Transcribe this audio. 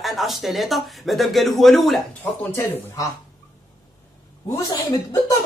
NH3، مادام قالوا هو الأولى تحطوا انت الأول. ها واش راح يمد بالطبع.